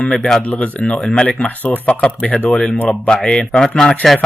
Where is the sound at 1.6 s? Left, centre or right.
Left.